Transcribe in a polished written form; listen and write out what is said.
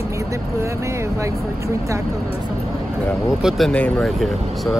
Meet the Put on it is like for 3 tacos or something like that. Yeah, we'll put the name right here so that